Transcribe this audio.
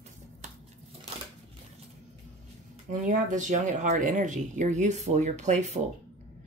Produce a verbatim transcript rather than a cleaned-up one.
And you have this young at heart energy. You're youthful. You're playful.